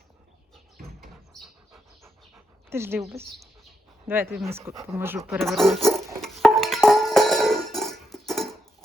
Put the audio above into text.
Ти ж любиш. Давай я тобі миску поможу перевернути.